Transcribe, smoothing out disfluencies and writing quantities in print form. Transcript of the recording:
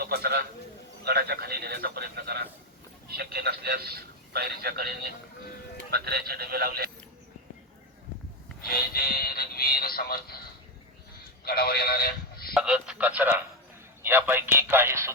तो कचरा गडाच्या खाली नेण्याचा प्रयत्न करा. शक्य नसल्यास पायरीच्या कडेने पत्र्याचे डबे लावले. जय जय रघुवीर समर्थ. गडावर येणाऱ्या कागद, कचरा यापैकी काही.